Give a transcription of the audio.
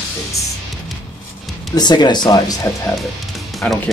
It's the second I saw it, I just had to have it. I don't care.